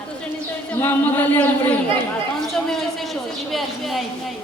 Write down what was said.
মোহাম্মদ আলী আর মরিয়ম। পঞ্চমে হয়েছে সজীবে আর জুনাইদ।